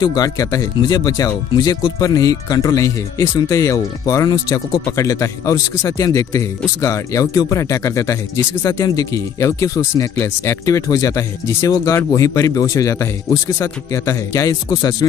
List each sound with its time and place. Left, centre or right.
0.0 s speech: centre